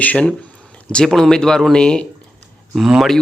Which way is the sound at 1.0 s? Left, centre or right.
Centre.